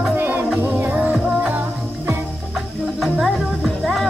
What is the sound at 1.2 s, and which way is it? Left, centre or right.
Music, centre.